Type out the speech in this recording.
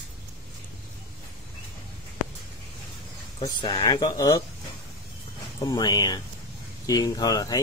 Có sả, có ớt, có mè, chiên thôi là thấy.